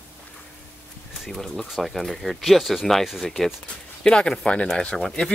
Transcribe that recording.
See what it looks like under here. Just as nice as it gets. You're not going to find a nicer one. If